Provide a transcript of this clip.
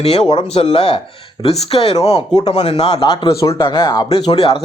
இனியே உடம்பு சரியில்லை, ரிஸ்க் ஆயிரும் கூட்டமாக நின்னா டாக்டர் சொல்லிட்டாங்க அப்படின்னு சொல்லி.